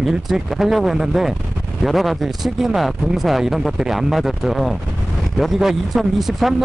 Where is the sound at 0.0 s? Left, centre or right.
Centre.